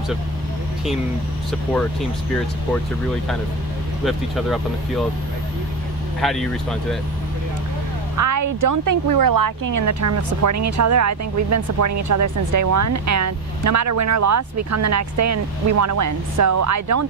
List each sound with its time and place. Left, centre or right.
4.0 s speech: centre
6.2 s speech: centre
8.2 s speech: right